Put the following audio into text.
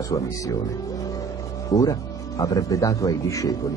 Sua missione. Ora avrebbe dato ai discepoli